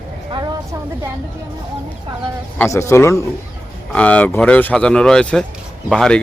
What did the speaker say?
আরো আছে আমাদের ড্যান্ড্রোবিয়ামের অনেক কালার আছে। আচ্ছা চলুন, ঘরেও সাজানো রয়েছে বাহারি।